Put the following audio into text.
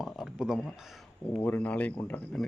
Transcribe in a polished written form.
அற்புதமாக ஒவ்வொரு நாளையும் கொண்டாடுங்கன்னு.